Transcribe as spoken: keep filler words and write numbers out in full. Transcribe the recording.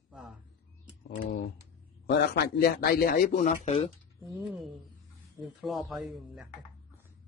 បាទ អូហើយអត់ខ្លាចលះដៃលះអីពូណោះធ្វើ យើងធ្លាប់ហើយលះទេ។